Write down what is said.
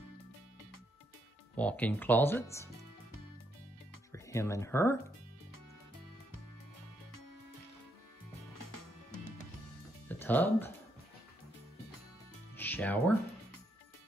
Walk-in closets for him and her. The tub, shower.